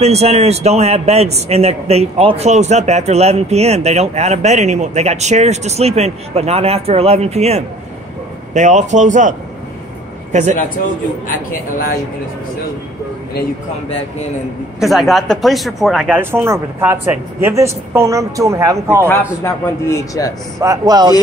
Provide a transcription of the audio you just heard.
Centers don't have beds, and they all closed up after 11 p.m. They don't out of bed anymore. They got chairs to sleep in, but not after 11 p.m. They all close up. Because I told you I can't allow you in this facility, and then you come back in and because I got the police report and I got his phone number. The cop said, "Give this phone number to him, have him call us." The cop does not run DHS. Well,